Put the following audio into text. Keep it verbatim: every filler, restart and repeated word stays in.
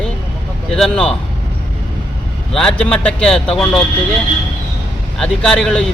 ಇದನ್ನು ರಾಜ್ಯ ಮಟ್ಟಕ್ಕೆ ತಗೊಂಡು ಹೋಗ್ತೀವಿ. ಅಧಿಕಾರಿಗಳು.